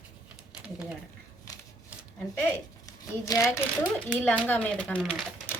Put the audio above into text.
ఇది కూడా అంటే ఈ జాకెట్ ఈ లంగా మీదకనమాట.